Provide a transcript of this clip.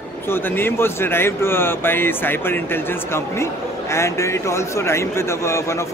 So the name was derived by Cyber Intelligence Company, and it also rhymed with one of